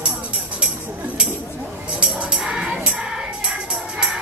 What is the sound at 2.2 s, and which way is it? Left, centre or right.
Music, centre.